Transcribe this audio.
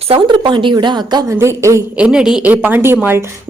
சவுந்தர பாண்டியோட அக்கா வந்து, ஏய் என்னடி ஏ பாண்டியம்மாள்,